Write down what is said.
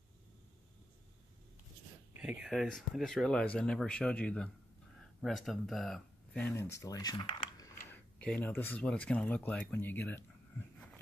Hey guys, I just realized I never showed you the rest of the fan installation. Okay, now this is what it's going to look like when you get it.